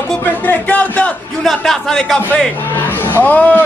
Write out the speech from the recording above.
Ocupen 3 cartas y una taza de café. Oh.